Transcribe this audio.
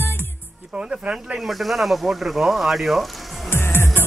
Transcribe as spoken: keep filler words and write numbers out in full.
இப்போ வந்து front line மட்டும்தான் நம்ம போட்டிருக்கோம் ஆடியோ.